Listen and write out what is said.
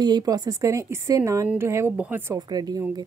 यही प्रोसेस करें, इससे नान जो है वो बहुत सॉफ्ट रेडी होंगे।